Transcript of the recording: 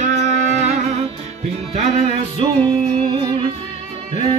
Pintada de azul.